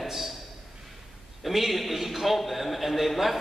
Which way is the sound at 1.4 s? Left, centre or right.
Centre.